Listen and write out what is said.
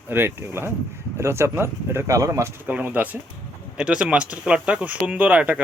Rate এগুলো। হ্যাঁ, এটা হচ্ছে আপনার, এটার কালার মাস্টার্ড কালারের মধ্যে আছে। এটা হচ্ছে মাস্টার্ড কালারটা, খুব সুন্দর। আর একটা।